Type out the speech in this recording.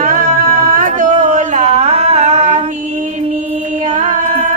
दोलाहिनिया।